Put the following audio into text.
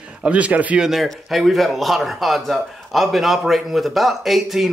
I've just got a few in there. Hey, we've had a lot of rods out. I've been operating with about 18